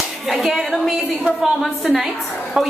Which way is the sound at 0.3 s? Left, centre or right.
Centre.